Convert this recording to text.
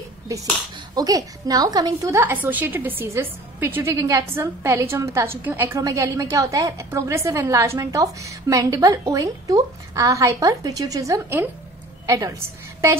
Disease. Okay, now coming to the associated diseases. Pituitary gigantism पहले जो मैं बता चुकी हूँ। एक्रोमेगैली में क्या होता है, progressive enlargement of mandible owing to hyperpituitarism in adults.